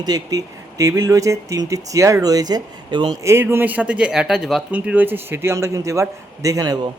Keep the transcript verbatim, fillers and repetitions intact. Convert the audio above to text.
একটি টেবিল রয়েছে, তিনটি চেয়ার রয়েছে এবং এই রুমের সাথে যে অ্যাটাচ বাথরুমটি রয়েছে সেটি আমরা কিন্তু এবার দেখে নেব।